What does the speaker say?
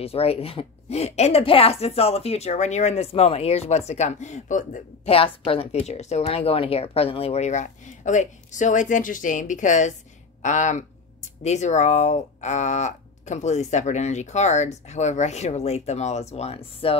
Right? In the past, it's all the future. When you're in this moment, here's what's to come. But past, present, future. So we're going to go into here, presently, where you're at. Okay, so it's interesting because these are all completely separate energy cards. However, I can relate them all as one. So